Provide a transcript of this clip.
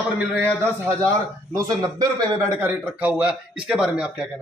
पर मिल रहे हैं 10,990 रुपए में बेड का रेट रखा हुआ है। इसके बारे में आप क्या कहना?